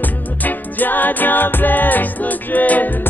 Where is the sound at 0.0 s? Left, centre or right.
Left.